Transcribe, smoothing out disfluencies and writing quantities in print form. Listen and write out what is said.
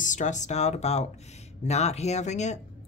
Stressed out about not having it.